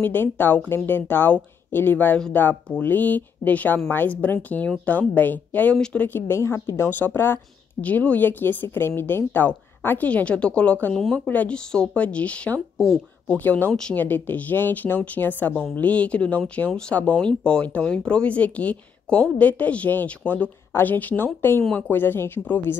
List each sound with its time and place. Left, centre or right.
0.0 s speech: left
6.9 s speech: left
7.8 s speech: left
11.0 s speech: centre
11.2 s speech: centre
13.4 s speech: left